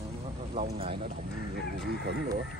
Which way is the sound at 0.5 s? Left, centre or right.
Centre.